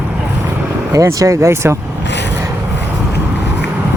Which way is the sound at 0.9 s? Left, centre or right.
Right.